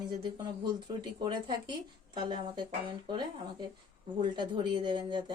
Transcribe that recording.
আমি যদি কোনো ভুল ত্রুটি করে থাকি তাহলে আমাকে কমেন্ট করে আমাকে ভুলটা ধরিয়ে দেবেন, যাতে।